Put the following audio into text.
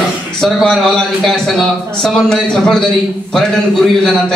सरकारवाला निकायसँग समन्वय छलफल गरी पर्यटन गुरु योजना।